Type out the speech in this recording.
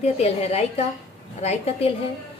तेल है राई का तेल है।